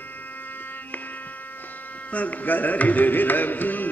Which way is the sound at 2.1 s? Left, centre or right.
Left.